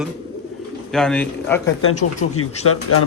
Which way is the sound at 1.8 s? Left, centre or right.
Left.